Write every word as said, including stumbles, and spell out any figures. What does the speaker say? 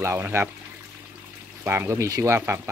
เรานะครับ ฟาร์มก็มีชื่อว่าฟาร์ม